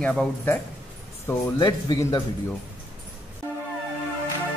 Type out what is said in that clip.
About that. So let's begin the video.